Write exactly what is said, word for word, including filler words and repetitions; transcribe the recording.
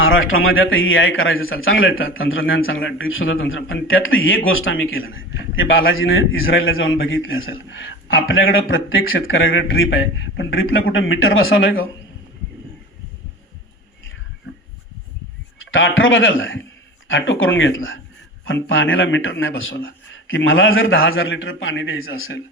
महाराष्ट्रामध्ये आता ही आय करायचं चाल चांगलं आहे, तंत्रज्ञान चांगलं आहे, ड्रीपसुद्धा तंत्र, पण त्यातली एक गोष्ट आम्ही केलं नाही. ते बालाजीने इस्रायलला जाऊन बघितले असेल. आपल्याकडं प्रत्येक शेतकऱ्याकडे ड्रीप आहे, पण ड्रीपला कुठं मीटर बसवलं आहे का? स्टार्टर बदलला आहे, ऑटो करून घेतला, पण पाण्याला मीटर नाही बसवला. की मला जर दहा हजार लिटर पाणी द्यायचं असेल.